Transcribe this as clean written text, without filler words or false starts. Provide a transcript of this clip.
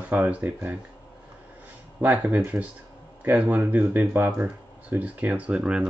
Father's Day pack. Lack of interest. Guys wanted to do the Big Bopper, so we just canceled it and ran the